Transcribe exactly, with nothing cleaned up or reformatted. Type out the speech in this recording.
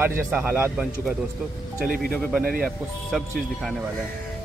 जैसा हालात बन चुका है दोस्तों। चलिए वीडियो पे बने रहिए, आपको सब चीज़ दिखाने वाले हैं।